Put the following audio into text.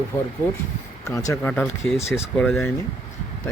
ভরপুর কাঁচা কাঁঠাল খেয়ে শেষ করা যায়নি। তাই।